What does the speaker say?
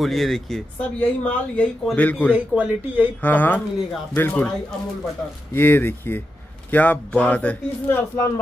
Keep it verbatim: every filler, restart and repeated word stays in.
ये देखिए सब यही माल, यही क्वालिटी, यही क्वालिटी, यही हाँ हाँ मिलेगा बिल्कुल। अमूल बटर। ये देखिए क्या बात है। तीस में अरसलान।